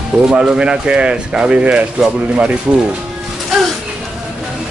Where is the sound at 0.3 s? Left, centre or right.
Centre.